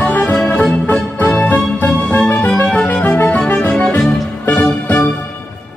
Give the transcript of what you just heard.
(no speech)